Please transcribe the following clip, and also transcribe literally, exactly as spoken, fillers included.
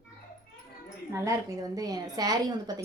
நல்லாயிருக்கும். இது வந்து சாரீ வந்து பார்த்திங்கன்னா.